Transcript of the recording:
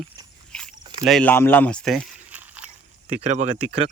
लय लांब लांब असते. तिकडं बघा, तिकडं.